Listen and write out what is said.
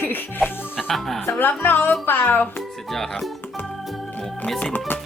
สำหรับน้องหรือเปล่า สุดยอดครับ หมก Amazing.